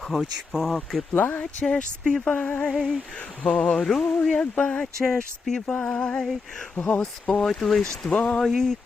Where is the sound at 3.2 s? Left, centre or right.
Centre.